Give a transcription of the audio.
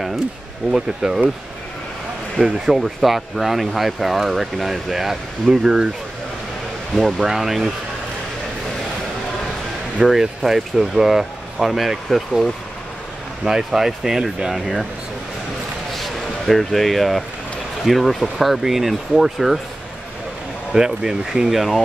Guns. We'll look at those. There's a shoulder stock Browning high power, I recognize that. Lugers, more Brownings, various types of automatic pistols. Nice high standard down here. There's a universal carbine enforcer. That would be a machine gun.